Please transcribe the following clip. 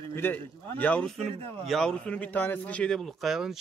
Bir de yavrusunu bir tanesini şeyde bulduk. Kayanın.